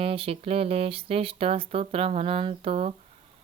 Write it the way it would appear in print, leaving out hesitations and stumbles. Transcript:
शिकलेले श्रेष्ठ स्तोत्र म्हणून तो.